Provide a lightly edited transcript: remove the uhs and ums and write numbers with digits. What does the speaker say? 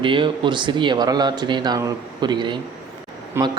ஒரு சிறிய வரலாற்றினை நான் உங்களுக்கு கூறுகிறேன்.